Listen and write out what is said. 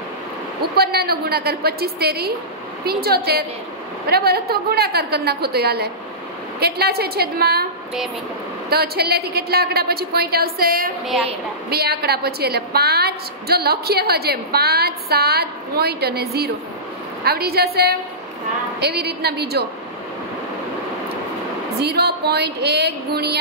ઉપરનાનો ગુણાકાર 25 તેરી 75, બરાબર? અથવા ગુણાકાર કરી નાખો તો હાલે. કેટલા છે છેદમાં? 2 મીટર. તો છેલ્લેથી કેટલા આંકડા પછી પોઈન્ટ આવશે? બે આંકડા. બે આંકડા પછી, એટલે 5. જો લખીએ હજ એમ 5, 7, પોઈન્ટ અને 0 આવડી જશે. એવી રીતના બીજો 0.1 ગુણ્યા.